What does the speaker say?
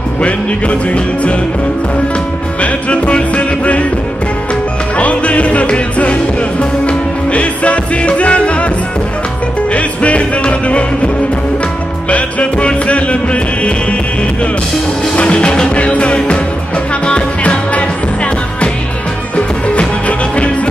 When you go to Hilton, Metropole celebrate on the youth of Hilton. It's that in their lives, it's been around the world. Metropole celebrate on the youth of Hilton. Come on now, let's celebrate. On the youth of Hilton.